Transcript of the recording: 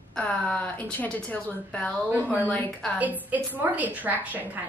Enchanted Tales with Belle, or like it's more of the attraction kind.